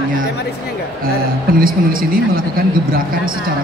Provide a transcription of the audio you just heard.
Penulis-penulis ini melakukan gebrakan secara